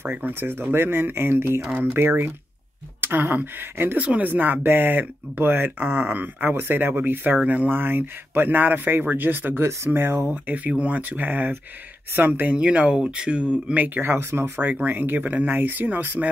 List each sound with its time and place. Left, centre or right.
0.1 s speech: right
4.0 s speech: right
4.3 s speech: right
7.4 s speech: right
7.7 s speech: right
10.4 s speech: right
12.5 s speech: right
13.7 s speech: right
14.7 s speech: right